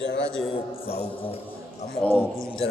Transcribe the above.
Aje wewe kukaa huko ama? Oh.